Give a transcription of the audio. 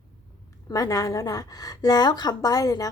มานานแล้วนะ แล้วคำใบ้เลยนะ